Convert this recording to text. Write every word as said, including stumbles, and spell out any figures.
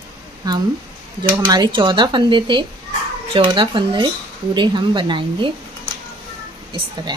हम जो हमारे चौदह फंदे थे, चौदह फंदे पूरे हम बनाएंगे इस तरह।